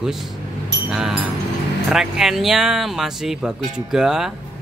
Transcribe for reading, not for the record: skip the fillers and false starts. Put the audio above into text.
Bagus. Nah, rack end-nya masih bagus juga.